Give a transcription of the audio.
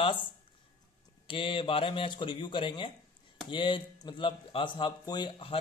के बारे में आज को रिव्यू करेंगे। ये मतलब आज आपको हर।